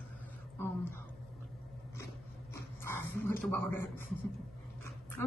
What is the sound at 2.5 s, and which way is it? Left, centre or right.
Dog, centre.